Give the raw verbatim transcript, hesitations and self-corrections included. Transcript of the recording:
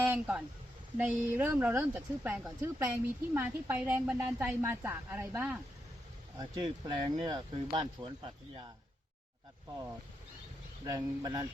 ลงก่อน ในเริ่มเราเริ่มจากชื่อแปลงก่อนชื่อแปลงมีที่มาที่ไปแรงบันดาลใจมาจากอะไรบ้าง เอ่อชื่อแปลงเนี่ยคือบ้านสวนปรัชญา ครับก็ แรงบันดาล